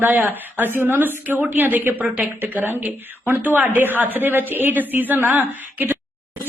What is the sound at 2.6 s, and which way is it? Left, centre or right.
A man's voice, right.